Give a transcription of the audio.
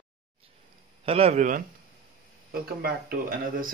Hello everyone, welcome back to another